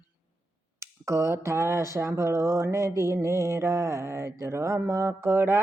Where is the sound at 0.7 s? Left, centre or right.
Right.